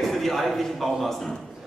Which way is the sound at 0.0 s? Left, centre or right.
Centre.